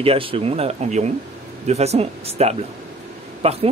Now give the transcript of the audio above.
MHz seconde environ, de façon stable. Par contre,